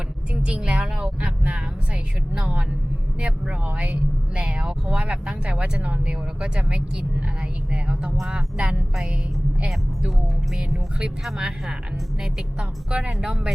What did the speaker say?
จริงๆ แล้วเราอาบน้ำใส่ชุดนอนเรียบร้อยแล้ว เพราะว่าแบบตั้งใจว่าจะนอนเร็วแล้วก็จะไม่กินอะไรอีกแล้ว แต่ว่าดันไปแอบดูเมนูคลิปทำอาหารใน TikTok ก็random ไป